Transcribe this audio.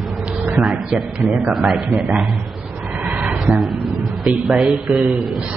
ខ្លាចចិត្តគ្នាក៏បែកគ្នាដែរហ្នឹង។ ទី3គឺ